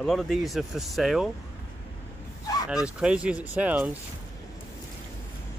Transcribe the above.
A lot of these are for sale, and as crazy as it sounds,